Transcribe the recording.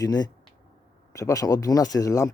Przepraszam, od 12 jest.